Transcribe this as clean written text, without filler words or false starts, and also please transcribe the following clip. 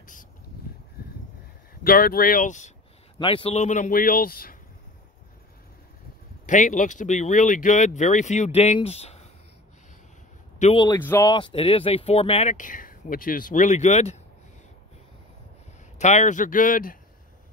Guardrails, nice aluminum wheels. Paint looks to be really good, very few dings. Dual exhaust. It is a 4MATIC, which is really good. Tires are good.